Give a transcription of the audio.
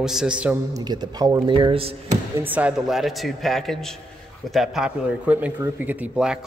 System. You get the power mirrors inside the Latitude package. With that popular equipment group, you get the black